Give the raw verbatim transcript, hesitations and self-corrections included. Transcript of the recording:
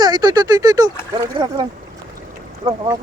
Ito, ito, ito, ito, ito. Teka lang, teka lang, teka lang. Teka lang,